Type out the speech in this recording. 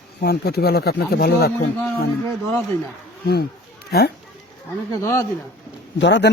মহান প্রতিপালক আপনাকে ভালো রাখুন। অনেকে ধরা দিই না। হ্যাঁ, অনেকে ধরা দিই না। ধরা দেন।